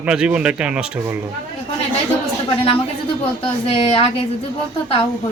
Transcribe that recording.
আপনার জীবনটা কেন নষ্ট করলো? এখন এটাই তো বুঝতে পারেন। আমাকে যদি বলতো যে আগে যদি বলতো তাও।